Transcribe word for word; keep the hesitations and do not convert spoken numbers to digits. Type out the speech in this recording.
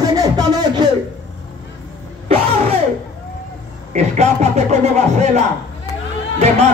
En esta noche, corre, escápate como gacela de mano.